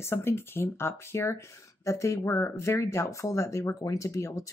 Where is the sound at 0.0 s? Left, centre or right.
Left.